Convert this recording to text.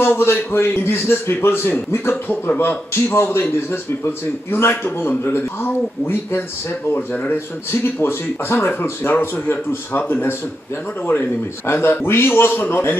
ꯐꯥꯎꯕꯗ ꯑꯩꯈꯣꯏ indigenous people ꯁꯤꯡ ꯃꯤꯀꯞ ꯊꯣꯛꯇ꯭ꯔꯕ, ꯁꯤ ꯐꯥꯎꯕꯗ indigenous people ꯁꯤꯡ unite ꯇꯧꯕ ꯉꯝꯗ꯭ꯔꯒꯗꯤ how we can save our generation? ꯁꯤꯒꯤ ꯄꯣꯠꯁꯤ Assam Rifles, they are also here to serve the nation. They are not our enemies, and we also not.